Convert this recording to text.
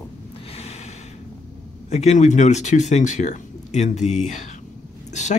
Again, we've noticed two things here. In the